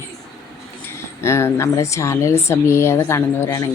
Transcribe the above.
നമ്മുടെ channel sub ചെയ്യാതെ കാണുന്നവരാണെങ്കിൽ.